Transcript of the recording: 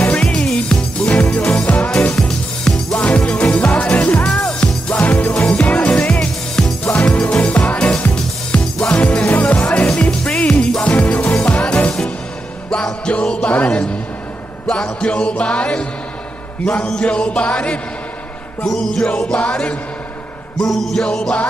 Free. Move your body. Rock your body. House. Rock your music. Rock your body. Rock Gonna set me free. Rock your body. Rock your body. Rock your body. Move your body. Move your body. Move your body.